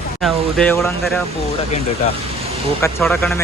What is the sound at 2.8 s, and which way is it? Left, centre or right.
Speech, centre.